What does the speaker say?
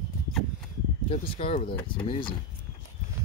Get this guy over there. It's amazing.